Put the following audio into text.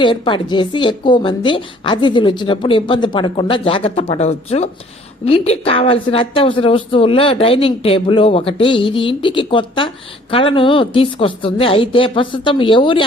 ఏర్పాటు చేసి ఎక్కువ మంది అతిథులు వచ్చినప్పుడు ఇబ్బంది పడకుండా జాగ్రత్త పడవచ్చు. ఇంటికి కావాల్సిన అత్యవసర వస్తువుల్లో డైనింగ్ టేబుల్ ఒకటి. ఇది ఇంటికి కొత్త కళను తీసుకొస్తుంది. అయితే ప్రస్తుతం ఎవరి